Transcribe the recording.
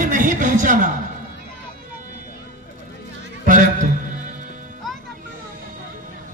नहीं पहचाना, परंतु।